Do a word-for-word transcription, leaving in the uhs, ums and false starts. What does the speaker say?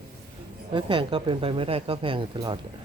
ไม่แพงก็เป็นไปไม่ได้ก็แพงอยู่ตลอด